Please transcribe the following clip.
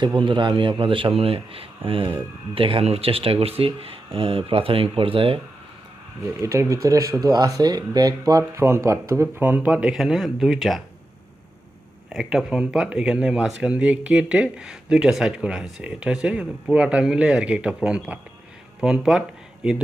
বন্ধুরা, আমি আপনাদের সামনে দেখানোর চেষ্টা করছি প্রাথমিক পর্যায়ে যে এটার ভিতরে শুধু আছে back part, front part. তবে ফ্রন্ট পার্ট এখানে দুইটা, একটা ফ্রন্ট পার্ট এখানে মাঝখান দিয়ে কেটে দুইটা সাইড করা হয়েছে। এটা হচ্ছে পুরাটা মিলে আর কি একটা front part. Front part এই।